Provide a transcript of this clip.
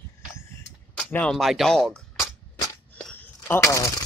Now my dog. Uh-uh.